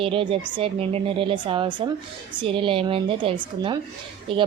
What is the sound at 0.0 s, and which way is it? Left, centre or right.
A woman's voice, centre.